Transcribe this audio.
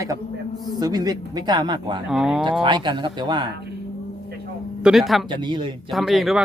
กับเซอร์วินเวก้ามากกว่า อ๋อ จะคล้ายกันนะครับ แต่ว่า ตัวนี้ทำ จะนี้เลย ทำเองหรือว่า